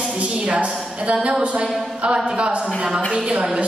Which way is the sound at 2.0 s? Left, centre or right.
Right.